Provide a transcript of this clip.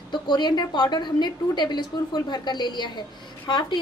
तो coriander powder हमने 2 tablespoon full भरकर ले लिया है। Half T.